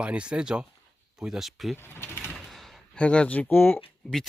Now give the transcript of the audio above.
많이 세죠. 보이다시피 해가지고 밑에.